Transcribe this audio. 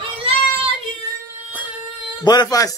But if I